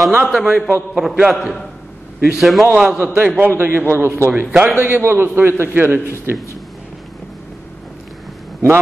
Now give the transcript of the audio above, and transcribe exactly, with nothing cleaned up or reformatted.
Анатема и под проклятие. И се моля за тех Бог да ги благослови. Как да ги благослови такива нечестивци?